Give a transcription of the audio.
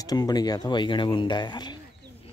System बन गया था भाई, घना मुंडा यार।